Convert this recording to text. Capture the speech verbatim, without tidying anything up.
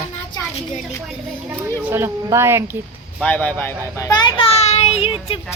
चलो, bye Ankit. Bye bye bye bye bye. Bye bye YouTube.